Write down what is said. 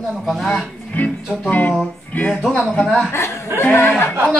なのかな、ちょっとね、どうなのかな、どうな